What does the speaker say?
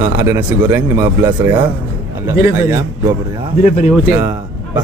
Ada nasi goreng 15 real, ada mie ayam 20 real. Delivery hotel. Nah,